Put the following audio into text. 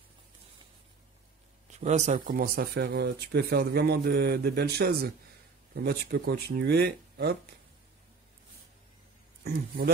Tu vois, ça commence à faire. Tu peux faire vraiment des belles choses. Comme là, tu peux continuer. Hop. Bon, là,